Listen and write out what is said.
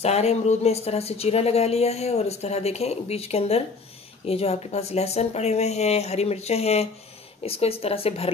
सारे अमरूद में इस तरह से चीरा लगा लिया है और इस तरह देखें बीच के अंदर ये जो आपके पास लहसुन पड़े हुए हैं, हरी मिर्चें हैं, इसको इस तरह से भर।